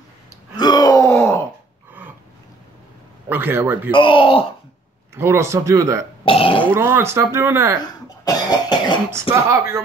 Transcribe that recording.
Oh. Okay, I might puke. Oh. Hold on, stop doing that. Hold on, stop doing that. Stop, you're gonna